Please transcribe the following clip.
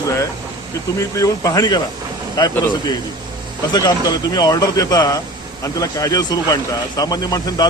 आहे की तुम्ही इथे येऊन पाहणी करा, काय परिस्थिती आहे ती, कसं काम चालू आहे. तुम्ही ऑर्डर देता आणि त्याला कायद्याचं स्वरूप आणता. सामान्य माणसाने 10